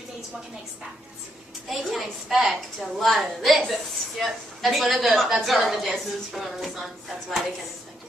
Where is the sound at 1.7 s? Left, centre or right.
Centre.